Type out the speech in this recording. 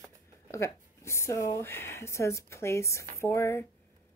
Okay, so it says place 4.